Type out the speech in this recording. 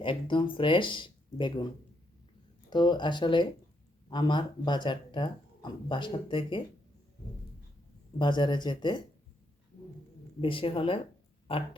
একদম ফ্রেশ বেগুন। তো আসলে আমার বাজারটা বাসার থেকে বাজারে যেতে বেশি হলে 8।